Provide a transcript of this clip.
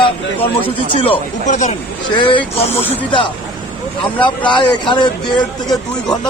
কর্মসূচি ছিল, সেই কর্মসূচিটা আমরা প্রায় এখানে 1.5 থেকে 2 ঘন্টা।